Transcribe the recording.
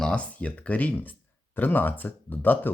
У нас є така рівність. 13 додати.